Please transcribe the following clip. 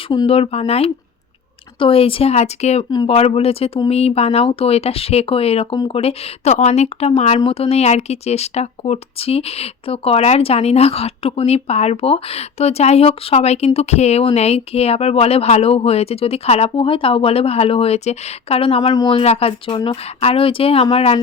সুন্দর বানায়। তো এই যে আজকে বর বলেছে তুমিই বানাও, তো এটা শেখো এরকম করে। তো অনেকটা মার মতনই আর কি চেষ্টা করছি তো করার, জানি না কতটুকুনি পারবো। তো যাই হোক, সবাই কিন্তু খেয়েও নেয়, খেয়ে আবার বলে ভালোও হয়েছে, যদি খারাপও হয় তাও বলে ভালো হয়েছে, কারণ আমার মন রাখার জন্য। আর ওই যে আমার রান্না।